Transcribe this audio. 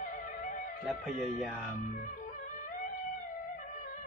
และพยายาม